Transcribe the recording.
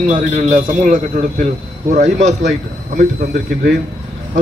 அருகில் உள்ள சமூக நல கட்டிடத்தில் ஒரு ஐமாஸ் லைட் அமைத்து தந்திருக்கின்றேன்.